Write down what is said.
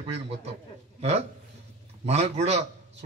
అయిపోయింది మొత్తం. మనకు కూడా.